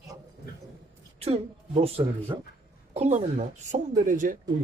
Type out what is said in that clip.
Tüm dostlarımızın kullanımına son derece uygun.